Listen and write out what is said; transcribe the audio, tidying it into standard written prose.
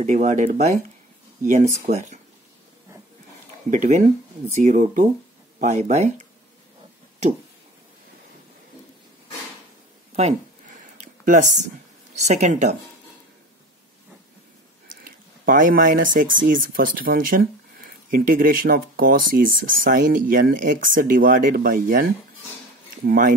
Divided by n square between 0 to pi by 2. Fine. Plus second term, pi minus x is first function, integration of cos is sin nx divided by n minus.